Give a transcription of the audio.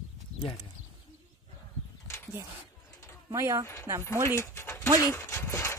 Gyere! Gyere! Maja, nem, Molly, Molly!